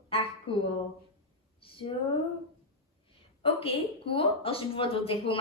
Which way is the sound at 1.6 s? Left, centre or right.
Left.